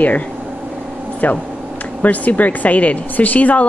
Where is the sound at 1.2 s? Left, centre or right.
Left.